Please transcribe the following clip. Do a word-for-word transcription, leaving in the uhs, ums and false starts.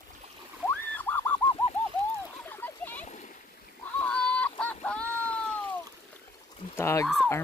Dogs are